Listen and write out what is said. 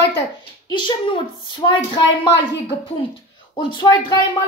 Leute, ich habe nur zwei, dreimal hier gepumpt. Und zwei, dreimal.